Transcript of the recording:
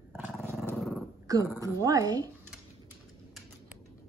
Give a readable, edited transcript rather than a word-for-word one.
Good boy.